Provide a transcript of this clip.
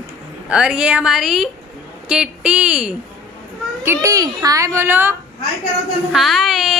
और ये हमारी किट्टी, किट्टी हाय बोलो, हाय।